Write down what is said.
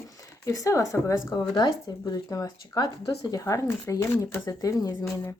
І все у вас обов'язково вдасться, і будуть на вас чекати досить гарні, приємні, позитивні зміни.